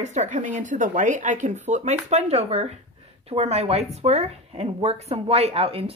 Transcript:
I start coming into the white, I can flip my sponge over to where my whites were and work some white out into